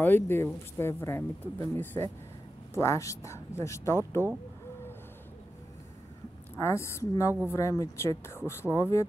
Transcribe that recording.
Дойде въобще времето да ми се плаща. Защото аз много време четах условията.